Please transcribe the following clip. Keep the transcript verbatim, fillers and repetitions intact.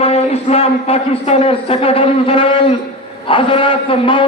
ইসলাম পাকিস্তানের secretary general হযরত।